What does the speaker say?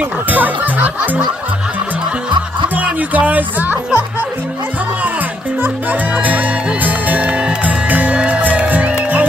Come on, you guys. Come on.